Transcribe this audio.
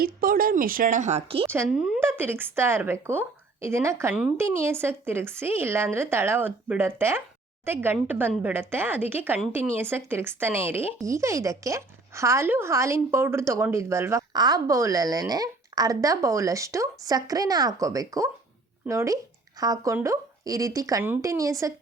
Milk powder ಮಿಶ್ರಣ ಹಾಕಿ ಚಂದ ತಿರುಗಿಸ್ತಾ ಇರಬೇಕು. ಇದನ್ನು ಕಂಟಿನ್ಯೂಯಸ್ ಆಗಿ ತಿರುಗಿಸಿ, ಇಲ್ಲಾಂದರೆ ತಳ ಒತ್ಬಿಡತ್ತೆ ಮತ್ತು ಗಂಟು ಬಂದುಬಿಡತ್ತೆ. ಅದಕ್ಕೆ ಕಂಟಿನ್ಯೂಯಸ್ ಆಗಿ ತಿರುಗಿಸ್ತಾನೆ ಇರಿ. ಈಗ ಇದಕ್ಕೆ ಹಾಲು, ಹಾಲಿನ ಪೌಡ್ರ್ ತೊಗೊಂಡಿದ್ವಲ್ವ, ಆ ಬೌಲಲ್ಲೇ ಅರ್ಧ ಬೌಲಷ್ಟು ಸಕ್ಕರೆನ ಹಾಕೋಬೇಕು. ನೋಡಿ, ಹಾಕ್ಕೊಂಡು ಈ ರೀತಿ ಕಂಟಿನ್ಯೂಯಸ್ ಆಗಿ.